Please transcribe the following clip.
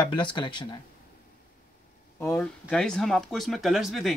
Fabulous collection है। और guys हम आपको इसमें कलर्स भी देंगे।